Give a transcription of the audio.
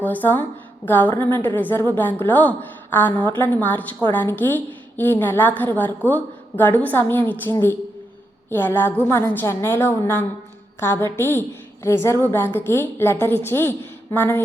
కోసం government reserve బ్యాంకులో ఆ నోట్లని మార్చుకోవడానికి ఈ నెలాఖరు వరకు గడువు సమయం ఇచ్చింది. ఎలాగూ మనం చెన్నైలో ఉన్నాం కాబట్టి రిజర్వ్ బ్యాంకుకి లెటర్ ఇచ్చి మనం.